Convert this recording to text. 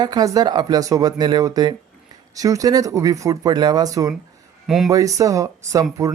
खासदार आपल्यासोबत नेले होते. शिवसेनेत उभी फूट पडल्यापासून मुंबईसह संपूर्ण.